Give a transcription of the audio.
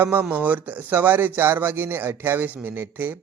બ્રહ્મ મુહૂર્ત સવારે 4:28થી.